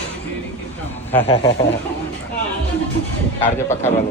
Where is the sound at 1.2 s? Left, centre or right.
Centre.